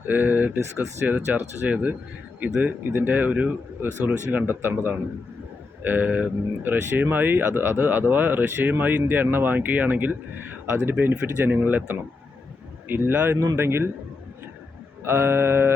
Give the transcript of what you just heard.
Discuss ചെയ്ത്, ചർച്ച ചെയ്ത് ഇതിന്റെ ഒരു സൊല്യൂഷൻ കണ്ടെത്തേണ്ടതാണ്. റഷ്യയുമായി അത് അത് അഥവാ റഷ്യയുമായി ഇന്ത്യ എണ്ണ വാങ്ങിക്കുകയാണെങ്കിൽ അതിന്റെ ബെനിഫിറ്റ് ജനങ്ങളിലെത്തണം. ഇല്ല എന്നുണ്ടെങ്കിൽ.